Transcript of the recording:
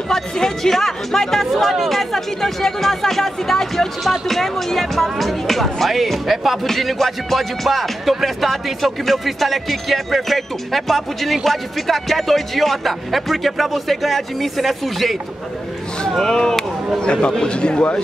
Pode se retirar, mas tá suave nessa fita, eu chego na sagacidade, eu te bato mesmo e é papo de língua. Aí, é papo de linguagem, pode pá. Então presta atenção que meu freestyle aqui que é perfeito. É papo de linguagem, fica quieto, ô idiota. É porque pra você ganhar de mim, você não é sujeito. É papo de linguagem.